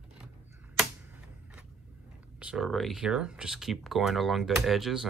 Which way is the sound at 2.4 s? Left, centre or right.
Centre.